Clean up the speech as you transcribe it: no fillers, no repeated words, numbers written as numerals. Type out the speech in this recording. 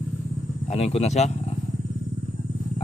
Anuin ko na siya.